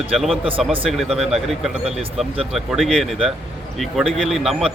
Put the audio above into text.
ಜಲವಂತ ಸಮಸ್ಯೆಗಳಿದ್ದಾವೆ ನಗರೀಕರಣದಲ್ಲಿ, slum ಜನರ ಕೊಡುಗೆ ಏನಿದೆ, ಈ ಕೊಡುಗೆಯಲ್ಲಿ ನಮ್ಮ.